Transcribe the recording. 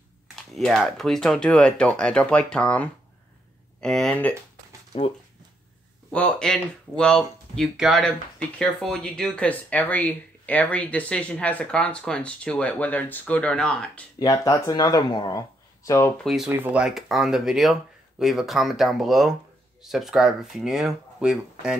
Yeah, please don't do it. Don't end up like Tom. And well, you gotta be careful what you do, because every decision has a consequence to it, whether it's good or not. Yeah, that's another moral. So please leave a like on the video. Leave a comment down below. Subscribe if you're new.